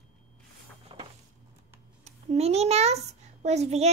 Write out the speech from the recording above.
Minnie Mouse was very